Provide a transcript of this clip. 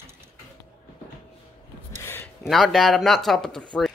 No, Dad, I'm not top of the fridge.